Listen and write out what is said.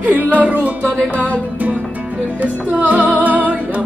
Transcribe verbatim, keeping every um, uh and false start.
En la ruta del alma del que estoy.